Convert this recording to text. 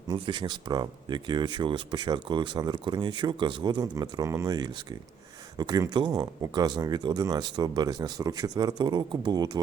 Внутрішніх справ, який очолив спочатку Олександр Корнійчук, а згодом Дмитро Мануїльський. Окрім того, указом від 11 березня 1944 року було утворено